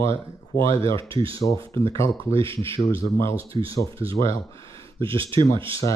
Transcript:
why they are too soft, and the calculation shows they're miles too soft as well. There's just too much sag.